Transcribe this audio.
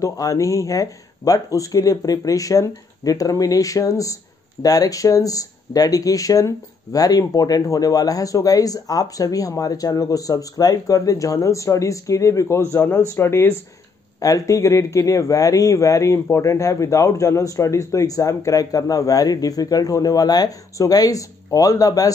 तो आनी ही है, बट उसके लिए preparation, determinations, directions, dedication very important होने वाला है। सो गाइज, आप सभी हमारे चैनल को सब्सक्राइब कर दें जनरल स्टडीज के लिए, because general studies LT grade के लिए very very important है। Without general studies तो एग्जाम क्रैक करना वेरी डिफिकल्ट होने वाला है। So guys, all the best.